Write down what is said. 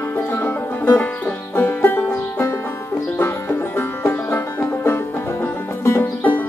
(no speech)